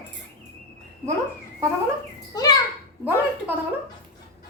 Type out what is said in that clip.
বলো, কথা বলো। না। বলো, একটু কথা বলো।